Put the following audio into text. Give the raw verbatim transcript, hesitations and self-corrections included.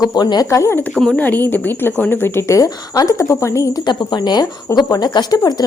உங்க பொண்ணை கல்யாணத்துக்கு முன்னாடி இந்த வீட்டுல கொண்டு விட்டுட்டு அந்த தப்பு பண்ணு இந்த தப்பு பண்ணு உங்க பொண்ணை கஷ்டப்படுத்துற.